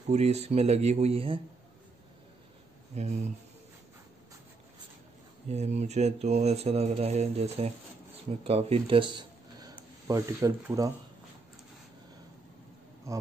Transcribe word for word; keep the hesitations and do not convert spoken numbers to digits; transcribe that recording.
पूरी इसमें लगी हुई है। ये मुझे तो ऐसा लग रहा है जैसे इसमें काफ़ी डस्ट पार्टिकल पूरा।